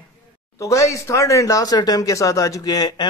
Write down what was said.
तो guys third and last attempt के साथ आ चुके हैं।